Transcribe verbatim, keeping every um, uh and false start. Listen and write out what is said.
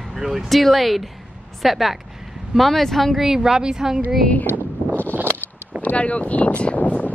Really delayed, set back. Mama is hungry, Robbie's hungry. We gotta go eat.